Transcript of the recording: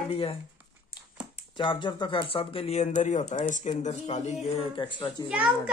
भी है। चार्जर तो खैर सब के लिए अंदर ही होता है, इसके अंदर खाली ये एक एक्स्ट्रा चीज।